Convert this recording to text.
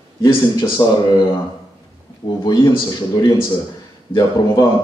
Este necesară o voință și o dorință de a promova.